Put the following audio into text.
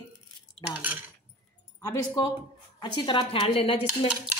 डाल दें। अब इसको अच्छी तरह फेंट लेना, जिसमें।